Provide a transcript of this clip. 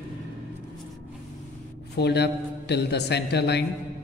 Fold up till the center line.